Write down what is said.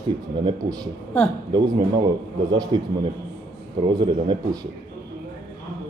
Da ne puše. Da uzmem malo, da zaštitim one prozore, da ne puše.